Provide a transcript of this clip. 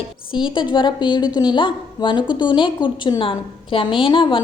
శీత జ్వరపీడితునిలా వణుకుతూనే కూర్చున్నాను. క్రమేణా.